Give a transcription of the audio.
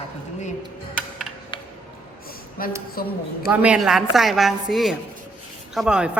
จังนี่ มันสมหง ว่าแม่นหลานไส้วางซิ เขาบอกให้